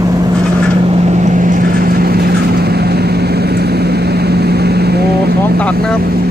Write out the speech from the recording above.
โอ้ท้องตักนะครับ